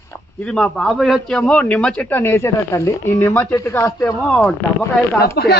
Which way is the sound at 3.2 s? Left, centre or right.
Left.